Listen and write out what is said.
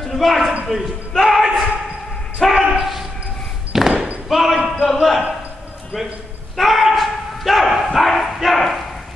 To the right, please. Right! Turn! By the left. Quick. Right! Down! Right! Down!